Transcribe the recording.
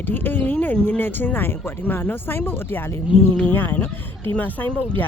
ဒီအိမ်လေးနဲ့မျက်နှာချင်းဆိုင်ကွာဒီမှာနော်ဆိုင်းဘုတ်အပြလေးမြင်နေရတယ်နော်ဒီမှာဆိုင်းဘုတ်အပြ။